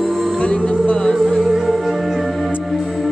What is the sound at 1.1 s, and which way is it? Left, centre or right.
Music, centre.